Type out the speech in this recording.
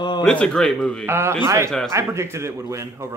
But it's a great movie. It's fantastic. I predicted it would win over.